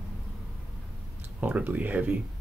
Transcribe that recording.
Horribly heavy.